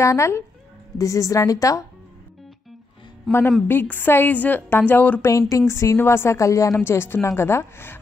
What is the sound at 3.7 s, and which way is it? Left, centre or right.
Speech, left.